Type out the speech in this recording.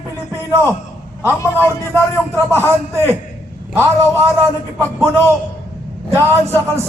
Pilipino, ang mga ordinaryong trabahante, araw-araw nagkipagbuno dyan sa kalsada.